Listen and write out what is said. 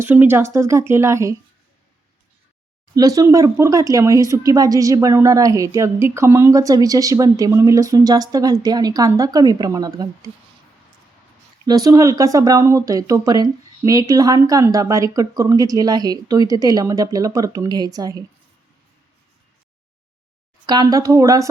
लसूण मी जास्तच घातलेला आहे. लसूण भरपूर घातल्यामुळे ही सुकी भाजी जी बनवणार आहे ती अगदी खमंग चवीची अशी बनते, म्हणून मी लसूण जास्त घालते आणि कांदा कमी प्रमाणात घालते. लसूण हलकासा ब्राऊन होतोय तोपर्यंत मी एक लहान कांदा बारीक कट करून घेतलेला आहे, तो इथे तेलामध्ये आपल्याला परतून घ्यायचा आहे. कांदा थोडासा.